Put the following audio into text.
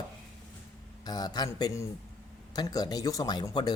ท่านเกิดในยุคสมัยหลวงพ่อเดิม